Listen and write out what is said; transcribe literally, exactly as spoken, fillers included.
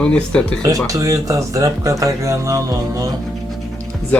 No niestety chyba. Coś czuję, ta zdrapka taka, no, no, no.